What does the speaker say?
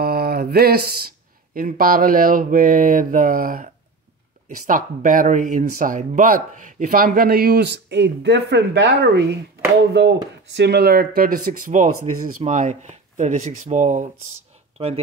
this in parallel with the stock battery inside. But if I'm gonna use a different battery, although similar 36 volts, this is my 36 volts 20